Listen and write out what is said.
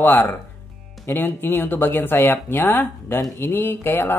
Jadi ini untuk bagian sayapnya, dan ini kayak